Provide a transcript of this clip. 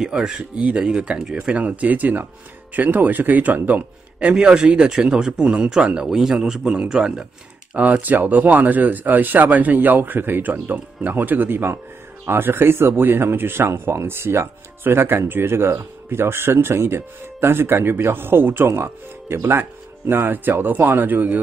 21的一个感觉非常的接近啊。拳头也是可以转动，MP21的拳头是不能转的，我印象中是不能转的。脚的话呢是下半身腰是可以转动，然后这个地方啊是黑色部件上面去上黄漆啊，所以它感觉这个比较深沉一点，但是感觉比较厚重啊，也不赖。那脚的话呢，就有。